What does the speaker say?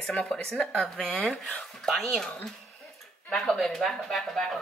So I'm gonna put this in the oven. Bam. Back up, baby. Back up, back up, back up.